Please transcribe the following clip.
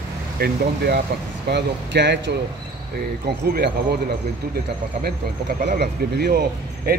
En dónde ha participado, qué ha hecho Conjuve a favor de la juventud del departamento, en pocas palabras. Bienvenido, Eric.